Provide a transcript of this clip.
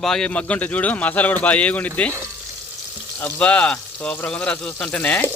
బాగా మగ్గుంటే చూడు, మసాలా కూడా బాగా ఏగుండిద్ది. అబ్బా సూపర్గా ఉందిరా చూస్తుంటేనే.